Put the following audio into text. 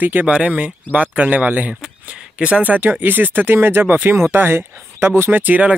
के बारे में बात करने वाले हैं। किसान साथियों, इस स्थिति में जब अफीम होता है तब उसमें चीरा लग